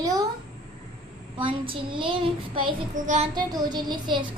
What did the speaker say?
1 chilli, మీకు spice ఎక్కువగా అంటే 2 చిల్లీస్ వేసుకో.